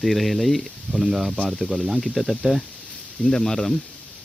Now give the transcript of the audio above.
இலைகளை ஒழுங்காக பார்த்து கொள்ளலாம். கிட்டத்தட்ட இந்த மரம்